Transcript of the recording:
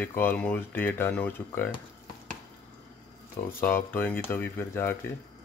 एक almost day done हो चुका है, तो सॉफ्ट होएंगी तभी फिर जाके।